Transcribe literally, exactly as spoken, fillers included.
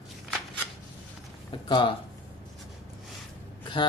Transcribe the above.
แล้วก็ ค่า